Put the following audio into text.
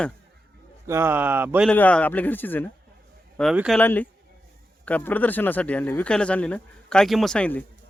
बैल आपल्या घरचीच आहे ना? विकायला आणली का प्रदर्शनासाठी आणली? विकायलाच आणली ना? काय किंमत सांगितली?